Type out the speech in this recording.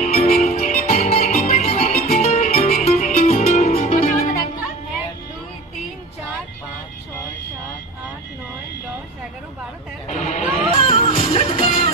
1 2 3 4 5 6 7 8 9 10 11 12 13।